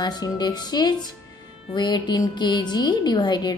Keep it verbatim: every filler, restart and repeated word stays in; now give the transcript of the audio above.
Mass index is weight in kg divided.